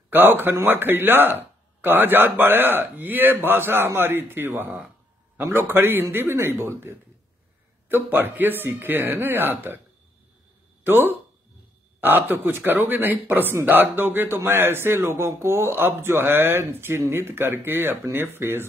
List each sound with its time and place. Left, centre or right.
0.1 s speech: right
10.8 s speech: right